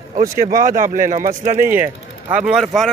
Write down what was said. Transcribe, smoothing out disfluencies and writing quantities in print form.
उसके बाद आप लेना, मसला नहीं है। आप हमारे फार्म।